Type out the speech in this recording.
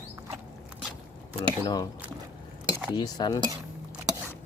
คุณพี่น้อง สีสัน